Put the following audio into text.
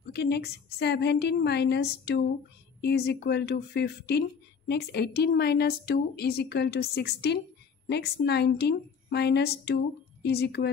Okay, next 17 minus 2 is equal to 15. Next 18 minus 2 is equal to 16. Next 19 minus 2 is equal